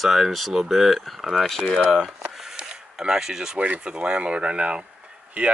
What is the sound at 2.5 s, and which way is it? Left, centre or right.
Zipper, centre.